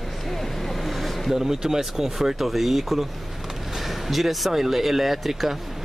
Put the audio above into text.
Dando muito mais conforto ao veículo. Direção elétrica.